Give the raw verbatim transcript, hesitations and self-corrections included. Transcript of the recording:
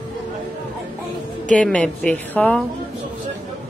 გემები, ხო?